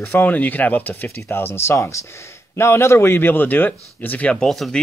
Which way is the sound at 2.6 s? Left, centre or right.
Left.